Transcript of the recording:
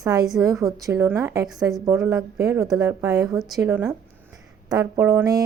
Size হয়ে হচ্ছিল না, এক সাইজ বড় লাগবে, রোদেলার পায়ে হচ্ছিল না। তারপর অনেক।